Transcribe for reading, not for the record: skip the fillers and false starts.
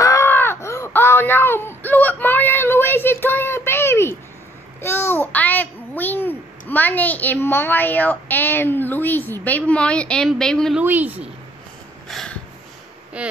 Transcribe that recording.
Oh no! Mario and Luigi turning a baby! Ooh, my name is Mario and Luigi. Baby Mario and Baby Luigi.